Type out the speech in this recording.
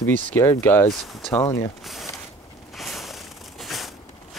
To be scared, guys. I'm telling you.